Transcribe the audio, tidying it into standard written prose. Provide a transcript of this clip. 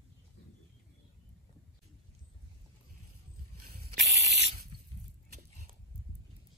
(no speech)